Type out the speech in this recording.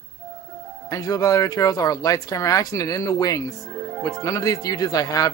Angelo Balereros are Lights, Camera, Action, and In the Wings, which none of these DVDs I have.